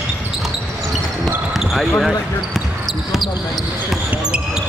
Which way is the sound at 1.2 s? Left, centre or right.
Centre.